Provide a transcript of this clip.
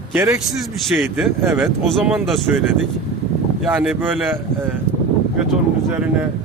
Gereksiz bir şeydi. Evet, o zaman da söyledik. Yani böyle betonun üzerine.